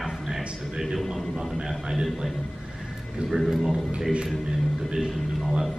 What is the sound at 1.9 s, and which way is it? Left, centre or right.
Speech, centre.